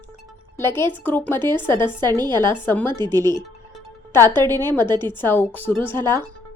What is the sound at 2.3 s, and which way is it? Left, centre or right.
Speech, centre.